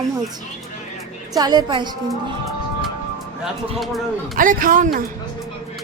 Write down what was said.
হয়েছে চালের পায়েস কিন্তু। আরে খাও না।